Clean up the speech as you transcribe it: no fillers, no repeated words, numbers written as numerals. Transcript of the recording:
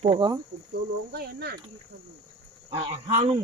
Puak ang.